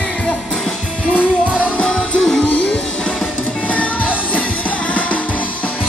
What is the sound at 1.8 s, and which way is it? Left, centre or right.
Music, left.